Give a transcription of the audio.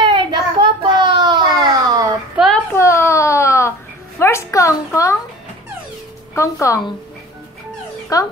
The Popo! Popo! Where's Kong Kong? Kong Kong. Kong.